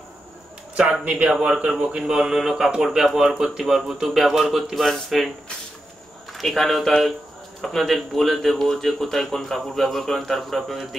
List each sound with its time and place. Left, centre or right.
1.0 s speech: right
1.3 s speech: centre
6.3 s speech: centre